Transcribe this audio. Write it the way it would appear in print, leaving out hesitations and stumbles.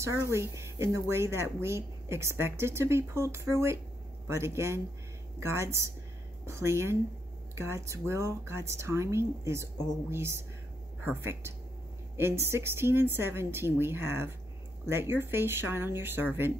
Necessarily in the way that we expect it to be pulled through it. But again, God's plan, God's will, God's timing is always perfect. In 16 and 17, we have, let your face shine on your servant.